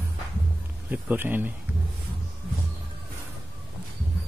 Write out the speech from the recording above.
Lebarnya ini.